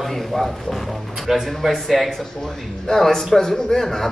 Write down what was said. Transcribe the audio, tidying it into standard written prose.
O Brasil não vai ser hexa porra nenhuma. Não, esse Brasil não ganha nada.